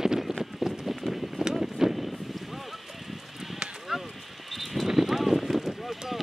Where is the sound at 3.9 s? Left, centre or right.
Centre.